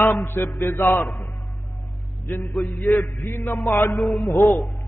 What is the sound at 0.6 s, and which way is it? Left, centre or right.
Music, left.